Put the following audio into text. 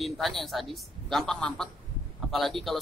Tintanya yang sadis, gampang mampet. Apalagi kalau